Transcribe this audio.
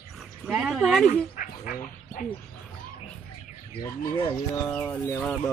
ગાય તો સારી છે. જેટલી છે હજી તો લેવા.